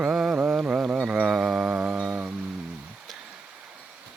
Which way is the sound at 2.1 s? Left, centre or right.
Right.